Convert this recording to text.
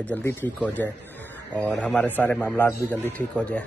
जल्दी ठीक हो जाए और हमारे सारे मामलात भी जल्दी ठीक हो जाए।